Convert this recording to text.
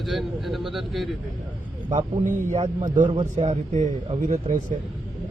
જઈને એને મદદ કઈ રીતે? બાપુની યાદમાં દર વર્ષે આ રીતે અવિરત રહેશે.